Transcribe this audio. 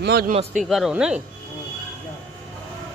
मौज मस्ती करो नहीं।